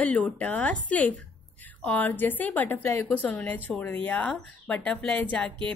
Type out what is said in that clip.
Lotus leaf. और जैसे ही butterfly को सोनू ने छोड़ दिया, बटरफ्लाई जाके।